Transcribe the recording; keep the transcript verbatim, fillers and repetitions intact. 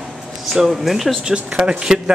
So ninjas just kind of kidnap.